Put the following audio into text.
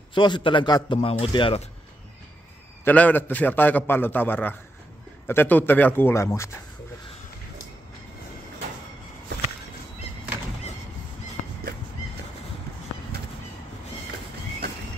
Suosittelen katsomaan mun tiedot. Te löydätte sieltä aika paljon tavaraa. Ja te tuutte vielä kuulemaan musta.